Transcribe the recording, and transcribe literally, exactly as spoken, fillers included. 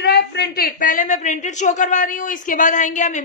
रहा है प्रिंटेड, पहले मैं प्रिंटेड शो करवा रही हूँ, इसके बाद आएंगे हम।